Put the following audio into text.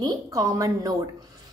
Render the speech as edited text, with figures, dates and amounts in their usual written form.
Common node.